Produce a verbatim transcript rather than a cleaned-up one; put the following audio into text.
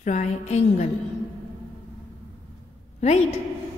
Triangle, right?